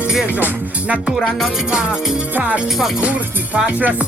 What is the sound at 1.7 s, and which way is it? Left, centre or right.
Speech, centre.